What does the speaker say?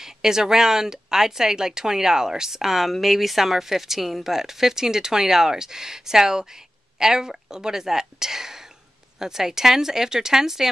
is around, I'd say like $20. Maybe some are 15, but $15 to $20. So what is that? Let's say 10, after 10 stamps.